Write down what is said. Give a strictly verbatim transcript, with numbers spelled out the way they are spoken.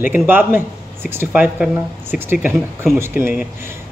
लेकिन बाद में सिक्सटी फाइव करना, सिक्सटी करना कोई मुश्किल नहीं है।